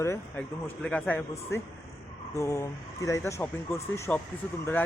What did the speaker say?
একদম হোস্টেলের কাছে আয়া পড়ছি। তো কিতা কিতা শপিং করছি সব কিছু তোমরা।